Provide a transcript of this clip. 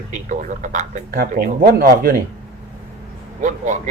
สี่ตัวรถกระบะเพิ่น ครับผม วนออกอยู่นี่ วนออก